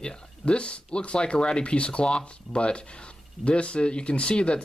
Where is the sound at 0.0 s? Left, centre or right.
Left.